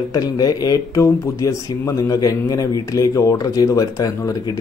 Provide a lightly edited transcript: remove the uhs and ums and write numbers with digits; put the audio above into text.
എയർടെലിന്റെ ഏറ്റവും പുതിയ സിം നിങ്ങൾക്ക് എങ്ങനെ വീട്ടിലേക്ക് ഓർഡർ ചെയ്ത് വരുത്താം എന്നുള്ളൊരു.